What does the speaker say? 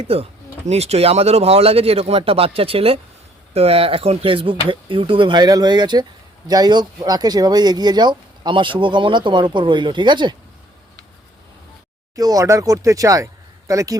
তো নিশ্চয়ই আমাদেরও ভালো লাগে যে এরকম একটা বাচ্চা ছেলে তো এখন ফেসবুক ইউটিউবে ভাইরাল হয়ে গেছে। যাই হোক রাকেশ, এভাবেই এগিয়ে যাও, আমার শুভকামনা তোমার উপর রইল, ঠিক আছে? কেউ অর্ডার করতে চায় তাহলে কি?